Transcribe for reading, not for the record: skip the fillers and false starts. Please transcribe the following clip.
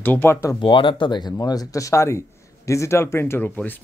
দোপাট্টার বর্ডারটা দেখেন, মনে হচ্ছে একটা শাড়ি, ডিজিটাল প্রিন্টের উপর।